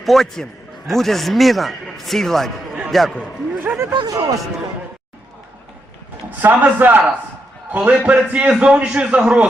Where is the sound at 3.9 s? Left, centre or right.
Right.